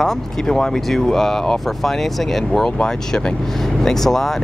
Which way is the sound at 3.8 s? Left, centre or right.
Centre.